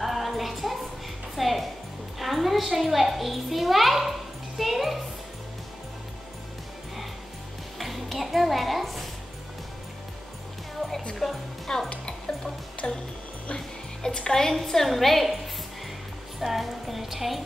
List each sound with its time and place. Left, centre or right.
0.0 s music: centre
2.1 s a child's voice: centre
4.6 s music: centre
7.8 s a sound: centre
11.2 s a woman's voice: centre
12.8 s music: left
14.0 s a woman's voice: centre
16.3 s music: centre